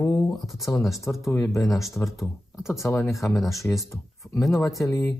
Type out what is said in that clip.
A to celé na štvrtú je b na štvrtú. A to celé necháme na šiestu. V menovateli